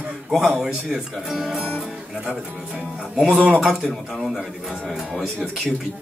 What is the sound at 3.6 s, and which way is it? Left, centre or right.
Speech, centre.